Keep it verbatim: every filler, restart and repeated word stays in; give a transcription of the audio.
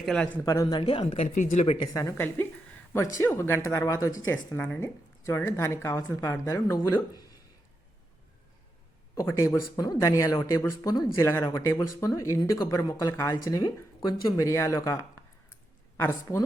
వెళ్ళాల్సిన పని ఉందండి, అందుకని ఫ్రిడ్జ్లో పెట్టేస్తాను. కలిపి వచ్చి ఒక గంట తర్వాత వచ్చి చేస్తున్నానండి. చూడండి, దానికి కావాల్సిన పదార్థాలు: నువ్వులు ఒక టేబుల్ స్పూను, ధనియాలు ఒక టేబుల్ స్పూను, జీలకర్ర ఒక టేబుల్ స్పూను, ఎండు కొబ్బరి ముక్కలు కాల్చినవి కొంచెం, మిరియాలు ఒక అర స్పూను.